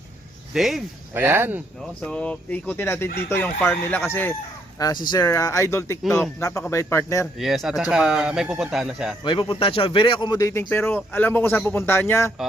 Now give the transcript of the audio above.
Dave. Ayan. No? So, ikutin natin dito yung farm nila kasi si Sir Idol TikTok, napakabait partner. Yes, at saka may pupuntahan na siya. May pupunta siya, very accommodating, pero alam mo kung saan pupuntahan niya?